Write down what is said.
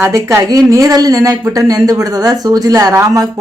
ಅದಕ್ಕಾಗಿ ನೀರಲ್ಲಿ ನೆನೆಹಾಕ್ಬಿಟ್ರೆ ನೆಂದು ಬಿಡ್ತದ, ಸೂಜಿಲಿ ಆರಾಮಾಗಿ.